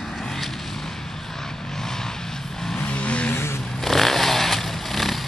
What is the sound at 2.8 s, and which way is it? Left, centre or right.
Vehicle, left.